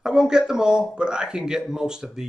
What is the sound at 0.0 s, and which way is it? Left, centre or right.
A man's voice, centre.